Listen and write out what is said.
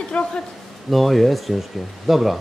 Trochę. No jest ciężkie. Dobra.